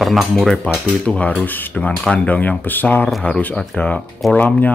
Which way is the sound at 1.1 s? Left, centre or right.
Centre.